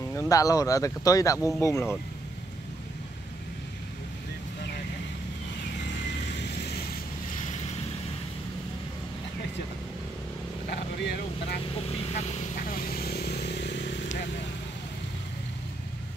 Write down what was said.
ខ្ញុំដាក់រហូតតែកតុយដាក់ប៊ូមប៊ូមរហូត។ ដាក់រៀរុំតារាកូពីខាត់កូពីខាត់។